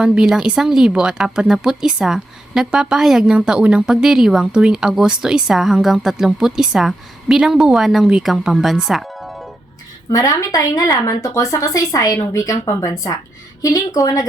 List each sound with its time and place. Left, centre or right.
0.0 s speech: centre
10.1 s a woman's voice: left